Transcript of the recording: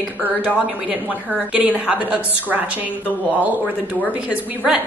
Bigger dog, and we didn't want her getting in the habit of scratching the wall or the door because we rent.